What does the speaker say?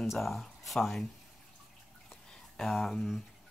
Are fine.